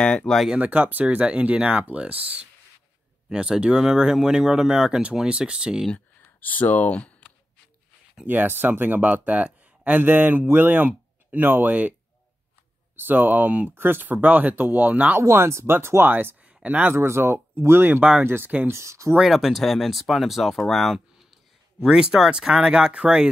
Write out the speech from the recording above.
Like in the Cup Series at Indianapolis. Yes, I do remember him winning Road America in 2016. So, yeah, something about that. And then Christopher Bell hit the wall not once, but twice. And as a result, William Byron just came straight up into him and spun himself around. Restarts kind of got crazy.